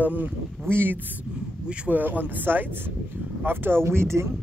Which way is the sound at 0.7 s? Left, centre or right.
Right.